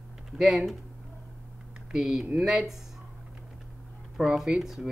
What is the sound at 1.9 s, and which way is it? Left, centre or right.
Speech, centre.